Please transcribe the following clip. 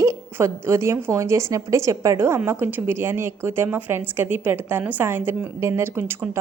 ఉదయం ఫోన్ చేసినప్పుడే చెప్పాడు, అమ్మ కొంచెం బిర్యానీ ఎక్కువతే మా ఫ్రెండ్స్కి అది పెడతాను, సాయంత్రం డిన్నర్కి ఉంచుకుంటాం.